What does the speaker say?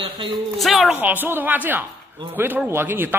还有，真要是好收的话，这样回头我给你当。